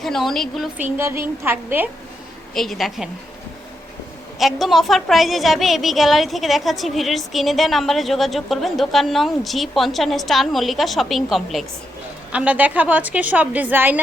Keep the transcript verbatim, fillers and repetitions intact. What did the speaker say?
এখানে অনেকগুলো finger ring থাকবে। এই যে দেখেন, একদম অফার প্রাইজে যাবে। এবি গ্যালারি থেকে দেখাচ্ছি। ভিডিওর স্ক্রিনে দেওয়া নাম্বারে যোগাযোগ করবেন। দোকান নং জি পঞ্চান্ন, eastern Mallika shopping complex. আমরা দেখাবো আজকে সব ডিজাইনার।